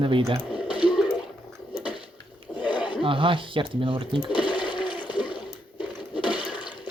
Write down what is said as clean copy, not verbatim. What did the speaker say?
Не вийде. Ага, хер тобі на воротник.